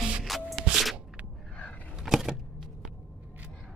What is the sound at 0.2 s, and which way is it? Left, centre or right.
Music, centre.